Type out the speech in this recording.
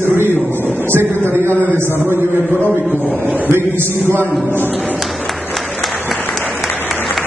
Ríos, Secretaría de Desarrollo Económico, 25 años.